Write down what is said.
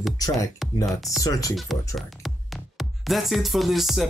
The track, not searching for a track. That's it for this.